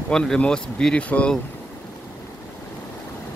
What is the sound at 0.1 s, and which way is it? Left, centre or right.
Speech, centre.